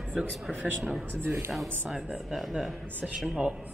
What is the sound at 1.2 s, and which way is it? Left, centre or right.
Speech, right.